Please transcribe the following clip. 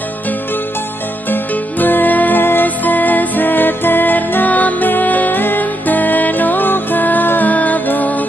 No estés eternamente enojado.